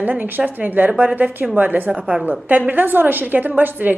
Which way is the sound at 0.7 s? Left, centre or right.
Right.